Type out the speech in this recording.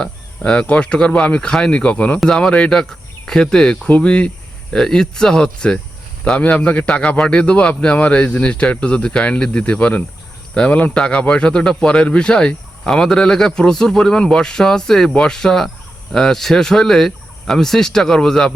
কষ্টকর বা আমি খাইনি কখনো, যে আমার এইটা খেতে খুবই ইচ্ছা হচ্ছে, তা আমি আপনাকে টাকা পাঠিয়ে দেবো, আপনি আমার এই জিনিসটা একটু যদি কাইন্ডলি দিতে পারেন। তাই আমি বললাম টাকা পয়সা তো এটা পরের বিষয়, আমাদের এলাকায় প্রচুর পরিমাণ বর্ষা হচ্ছে, এই বর্ষা শেষ হইলে আমি চেষ্টা করবো যে।